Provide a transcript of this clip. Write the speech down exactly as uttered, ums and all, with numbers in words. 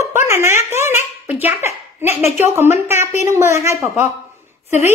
ប្រពន្ធអាណាគេណាប្រយ័ត្នអ្នកដែលចូលខមមិនការពារនឹងមើលឲ្យប្រុសប្រុសសេរី។